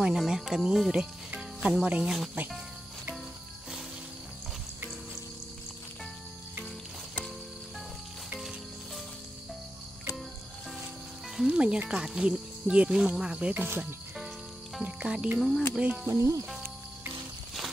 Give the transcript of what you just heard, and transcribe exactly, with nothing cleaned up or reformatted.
อยนะแม่ก็มีอยู่เด้ คันบ่ได้ย่างไป บรรยากาศเย็นเย็นมากๆเลยเพื่อนๆ บรรยากาศดีมากๆเลยวันนี้